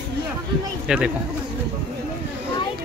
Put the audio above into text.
ये देखो।